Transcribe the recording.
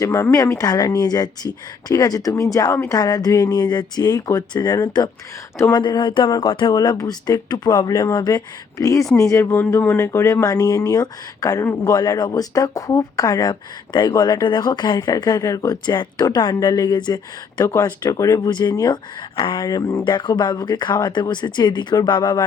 Mummy আমি থালা নিয়ে যাচ্ছি, ঠিক আছে তুমি যাও আমি থালা ধুয়ে নিয়ে যাচ্ছি, এই করছে জানো তো। তোমাদের হয়তো আমার কথাগুলো বুঝতে একটু প্রবলেম হবে, প্লিজ নিজের বন্ধু মনে করে মানিয়ে নিও, কারণ গলার অবস্থা খুব খারাপ, তাই গলাটা দেখো খ্যার খ্যার খ্যার খ্যার করছে, এত ঠান্ডা লেগেছে, তো কষ্ট করে বুঝে নিও। আর দেখো বাবুকে খাওয়াতে বসেছি, এদিকে ওর বাবা।